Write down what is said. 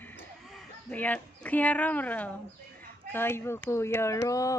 Kuya Rom Rom. Kaibo Kuya Rom.